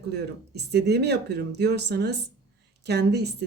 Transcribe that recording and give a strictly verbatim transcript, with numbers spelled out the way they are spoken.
Takılıyorum, istediğimi yapıyorum diyorsanız kendi istediğiniz.